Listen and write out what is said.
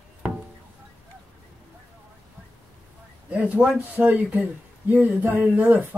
There's one so you can use it on another.